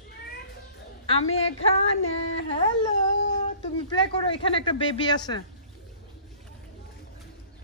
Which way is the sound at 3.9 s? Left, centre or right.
Left.